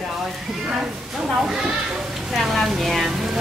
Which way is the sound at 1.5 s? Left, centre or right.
Centre.